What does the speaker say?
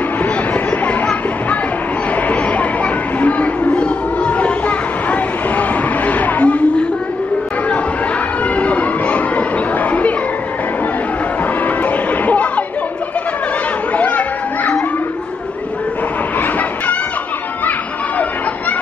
와, 이제 엄청 잘한다.